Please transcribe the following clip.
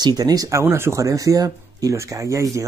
Si tenéis alguna sugerencia y los que hayáis llegado